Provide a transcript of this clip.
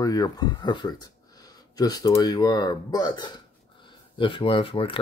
You're perfect just the way you are. But if you want more